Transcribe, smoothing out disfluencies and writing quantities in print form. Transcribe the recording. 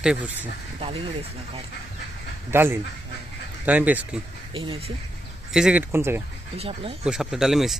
একটাই ফুটছে। ডালিম উঠেছিলাম। ডালিম? ডালিম বেশ কি? এই হয়েছে। এই জায়গায় কোন জায়গায়? ওই সাপলায়। ও সাপলা ডালিম হয়েছে।